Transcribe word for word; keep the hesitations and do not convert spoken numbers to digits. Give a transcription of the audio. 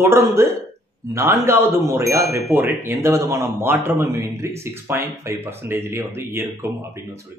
தொடர்ந்து நான்காவது முறையா ரெப்போ ரேட் எந்த விதமான மாற்றமும் இன்றி six point five பர்சன்டேஜ்லேயே வந்து இருக்கும் அப்படின்னு சொல்லி.